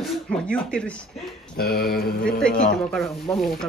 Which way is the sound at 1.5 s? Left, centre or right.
Left.